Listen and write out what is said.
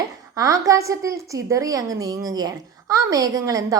ആകാശത്തിൽ ചിതറി അങ്ങ് നീങ്ങുകയാണ്. ആ മേഘങ്ങൾ എന്താ?